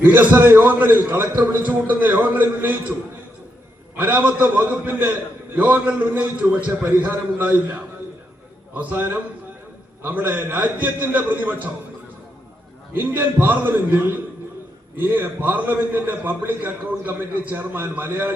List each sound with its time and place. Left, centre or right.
0.0 s a man's voice: right
3.9 s a man's voice: right
12.9 s a man's voice: right